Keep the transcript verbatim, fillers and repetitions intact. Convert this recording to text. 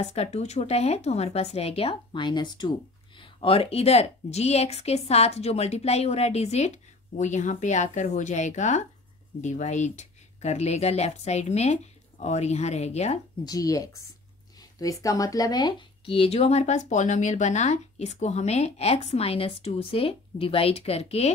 का टू छोटा है तो हमारे पास रह गया माइनस टू। और इधर जी एक्स के साथ जो मल्टीप्लाई हो रहा है डिजिट, वो यहाँ पे आकर हो जाएगा डिवाइड कर लेगा लेफ्ट साइड में, और यहाँ रह गया जी एक्स। तो इसका मतलब है कि ये जो हमारे पास पॉलिनोमियल बना, इसको हमें x minus two से डिवाइड करके।